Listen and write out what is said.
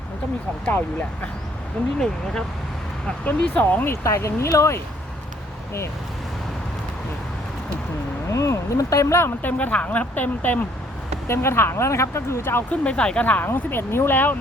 มันก็มีของเก่าอยู่แหละอ่ะต้นที่หนึ่งนะครับ อ่ะต้นที่สองนี่แตกอย่างนี้เลย นี่ นี่มันเต็มแล้วมันเต็มกระถางแล้วครับเต็มกระถางแล้วนะครับ ก็คือจะเอาขึ้นไปใส่กระถาง 11 นิ้วแล้ว